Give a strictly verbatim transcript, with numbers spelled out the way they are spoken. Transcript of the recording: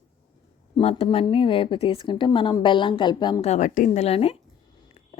మొత్తం అన్నీ వేపి తీసుకుంటే మనం బెల్లం కలిపాము కాబట్టి ఇందులోనే.